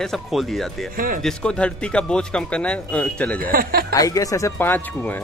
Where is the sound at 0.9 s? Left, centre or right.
Right.